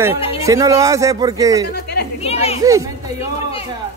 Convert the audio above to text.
Si no lo hace es porque... Sí. Yo, o sea,